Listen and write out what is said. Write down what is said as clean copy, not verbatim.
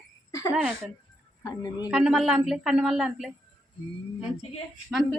ದಾನೆ ಆತಂಡ್? ಕಣ್ಣು ಮಲ್ಲ ಅನ್ಪ್ಲೆ, ಕಣ್ಣು ಮಲ್ಲ ಅನ್ಪ್ಲೆ, ಮನ್ಪ್ಲೆ.